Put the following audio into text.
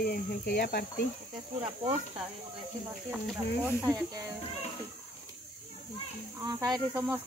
El que ya partí. Esta es pura posta, digo, decirlo así, es pura posta, ya que es huesito. Vamos a ver si somos